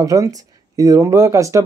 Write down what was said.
Friends, இது ரொம்ப கஷ்ட.